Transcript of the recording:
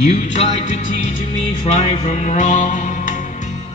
You tried to teach me right from wrong.